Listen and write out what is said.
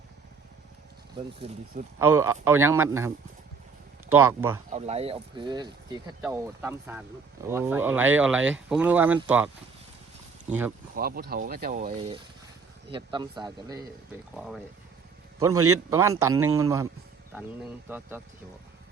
เบิ่งขึ้นที่สุด เอาหยังมัดนะครับ ตอกบ่ เอาไหลเอาผือที่เข้าเจ้าตำสาร โอ้เอาไหลเอาไหลผมนึกว่ามันตอก นี่ครับ ขอผู้เฒ่าก็เจ้าไอ้เฮ็ดตำสารก็เลยไปขอไว้ ผลผลิตประมาณตันหนึ่งมันบ่ครับ ตันหนึ่งต่อเที่ยว